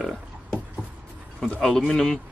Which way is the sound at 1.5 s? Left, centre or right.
Centre.